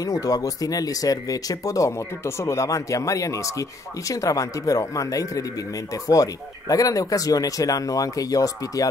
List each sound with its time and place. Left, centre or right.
0.0 s speech: left